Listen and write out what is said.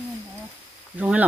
Rồi.